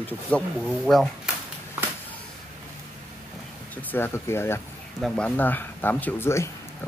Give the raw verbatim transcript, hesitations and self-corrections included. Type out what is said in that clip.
Trục rỗng Blue. Chiếc xe cực kỳ đẹp, đang bán tám triệu rưỡi.